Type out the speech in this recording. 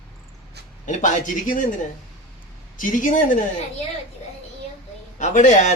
അതിന് ചിരിക്കുന്നത് എന്തിനാ? ചിരിക്കുന്നത് എന്തിനാ? അവിടെ.